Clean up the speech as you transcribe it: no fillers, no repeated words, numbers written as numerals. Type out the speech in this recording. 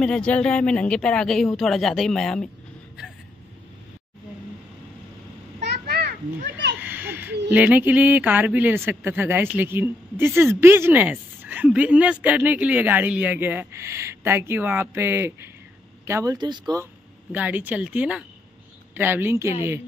मेरा जल रहा है, मैं नंगे पैर आ गई हूँ, थोड़ा ज़्यादा ही मया में। लेने के लिए कार भी ले सकता था गाइस, लेकिन this is business, business करने के लिए गाड़ी लिया गया है, ताकि वहाँ पे क्या बोलते हैं उसको, गाड़ी चलती है ना ट्रैवलिंग के लिए।